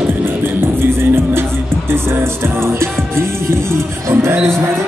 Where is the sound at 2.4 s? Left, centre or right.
Right.